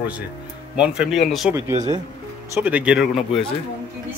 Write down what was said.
Ase. Moikhan family khan toh sob etu ase. Sob yate gather kurina bohi ase.